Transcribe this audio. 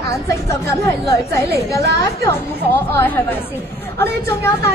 眼睛就梗係女仔嚟㗎啦，咁可愛係咪先？我哋仲有大。